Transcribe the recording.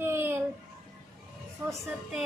তেল, সর্ষের তেল।